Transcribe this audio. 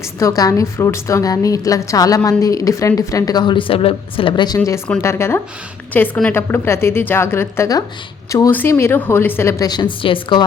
తో కానీ ఫ్రూట్స్తో కానీ ఇట్లా చాలామంది డిఫరెంట్ డిఫరెంట్గా హోలీ సెలబ్రేషన్ చేసుకుంటారు కదా. చేసుకునేటప్పుడు ప్రతిదీ జాగ్రత్తగా చూసి మీరు హోలీ సెలబ్రేషన్స్ చేసుకోవాలి.